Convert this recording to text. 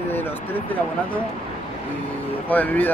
De los 13 abonado y joder, mi vida.